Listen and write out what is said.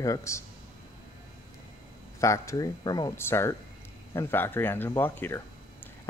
Hooks, factory remote start, and factory engine block heater.